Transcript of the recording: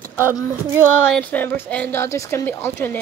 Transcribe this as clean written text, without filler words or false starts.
Real Alliance members, and there's gonna be alternate.